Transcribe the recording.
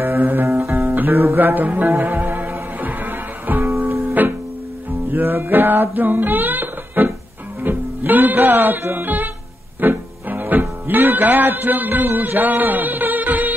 You got to move. You got to, you got to, you got to move, child.